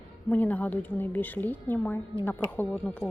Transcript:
Мені нагадують вони більш літніми на прохолодну погоду.